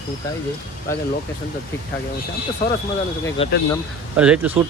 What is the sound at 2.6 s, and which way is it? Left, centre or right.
Speech, left.